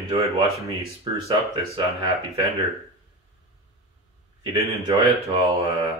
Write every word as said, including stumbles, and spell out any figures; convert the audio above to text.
Enjoyed watching me spruce up this unhappy fender. If you didn't enjoy it, well, uh,